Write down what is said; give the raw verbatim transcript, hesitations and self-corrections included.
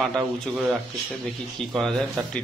পাটা উঁচু করে রাখতেছে, দেখি কি করা যায় তার।